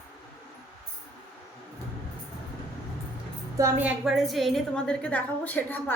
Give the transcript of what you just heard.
তো আমি একবারে যে এনে তোমাদেরকে দেখাবো সেটা।